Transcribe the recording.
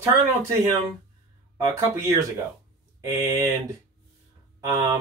Turned on to him a couple years ago, and